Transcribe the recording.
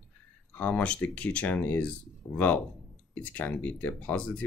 How much the kitchen is well. It can be the positive.